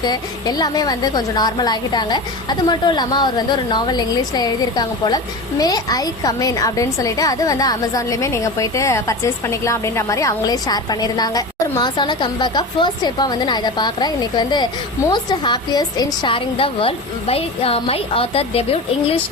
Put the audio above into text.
எல்லாமே வந்து கொஞ்சம் நார்மல் ஆகிட்டாங்க. அது மட்டும் இல்லாமல் அவர் வந்து ஒரு நாவல் இங்கிலீஷில் எழுதியிருக்காங்க போல, மே ஐ கமின் அப்படின்னு சொல்லிட்டு. அது வந்து அமேசான்லேயுமே நீங்கள் போயிட்டு பர்ச்சேஸ் பண்ணிக்கலாம் அப்படின்ற மாதிரி அவங்களே ஷேர் பண்ணியிருந்தாங்க. ஒரு மாசான கம்பேக்காக ஃபர்ஸ்ட் ஸ்டெப்பாக வந்து நான் இதை பார்க்குறேன். இன்னைக்கு வந்து most happiest in sharing the world by my author debut English.